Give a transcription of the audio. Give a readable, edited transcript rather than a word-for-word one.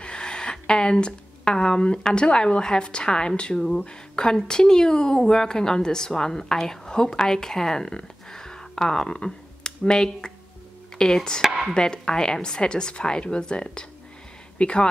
And until I will have time to continue working on this one, I hope I can make it that I am satisfied with it. Because